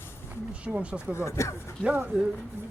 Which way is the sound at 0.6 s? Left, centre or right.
Centre.